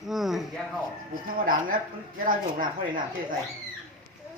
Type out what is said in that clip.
เถียงเฮา ปลูกทางบาดาลนะ เวลาโยกน้ำ พอได้น้ำเทใส่